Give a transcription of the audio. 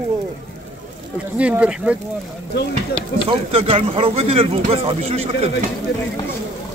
الاثنين برحمد. صوت كاع المحروقه ديال الفوق اصاحبي، شو راك كدير؟